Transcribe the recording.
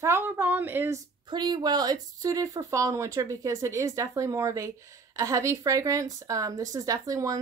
Flowerbomb is pretty well, it's suited for fall and winter because it is definitely more of a heavy fragrance. This is definitely one